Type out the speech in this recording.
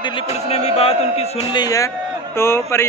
Delhi police ने भी बात उनकी सुन ली है। तो पर।